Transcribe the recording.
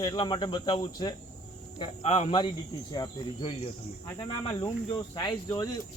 એટલા માટે બતાવવું છે કે આ અમારી ડીટી છે. આ ફેરી જોઈ લ્યો તમે. આ તમે આમાં લૂમ જો, સાઈઝ જો, હજી.